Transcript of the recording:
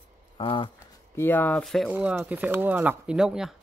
Cái phễu lọc inox nhá.